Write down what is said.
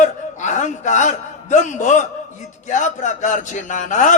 अहंकार, दंभ इतक्या प्रकारचे नाना.